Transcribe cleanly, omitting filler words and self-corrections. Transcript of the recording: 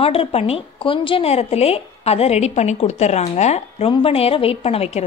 Order பண்ணி கொஞ்ச நேரத்திலே அதை ரெடி பண்ணி கொடுத்துட்றாங்க. ரொம்ப நேரம் வெயிட் பண்ண வைக்கிறது.